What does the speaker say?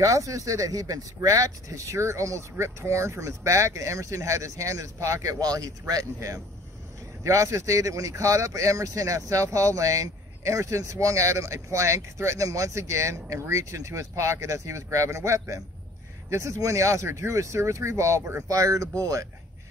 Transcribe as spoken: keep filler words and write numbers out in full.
The officer said that he'd been scratched, his shirt almost ripped torn from his back, and Emerson had his hand in his pocket while he threatened him. The officer stated when he caught up with Emerson at South Hall Lane, Emerson swung at him a plank, threatened him once again, and reached into his pocket as he was grabbing a weapon. This is when the officer drew his service revolver and fired a bullet.